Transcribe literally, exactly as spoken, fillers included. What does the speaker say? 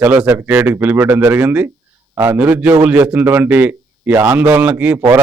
చలో సెక్రటేరియట్కి పిలిపించడం జరిగింది. ఆ నిరుద్యోగులు చేస్తున్నటువంటి ఈ ఆందోళనకి పోరా.